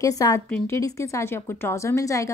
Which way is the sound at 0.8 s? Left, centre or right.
Left.